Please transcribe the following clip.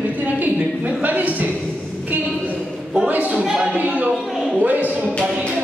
Cristina Kirchner. Me parece que o es un fallido, o es un fallido.